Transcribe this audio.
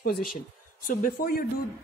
Position. So before you do